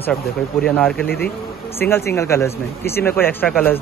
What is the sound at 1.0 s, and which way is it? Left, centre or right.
Speech, left.